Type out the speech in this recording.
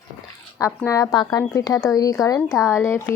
আপনারা পাকান পিঠা তৈরি করেন তাহলে।